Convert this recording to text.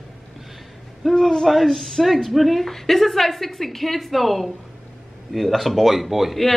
This is a size 6, Brittany. This is size 6 in kids though. Yeah, that's a boy. Yeah.